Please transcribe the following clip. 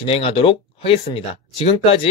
진행하도록 하겠습니다. 지금까지.